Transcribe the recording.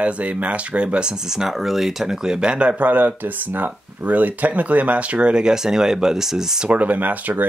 As a Master Grade, but since it's not really technically a Bandai product, it's not really technically a Master Grade, I guess, anyway, but this is sort of a Master Grade.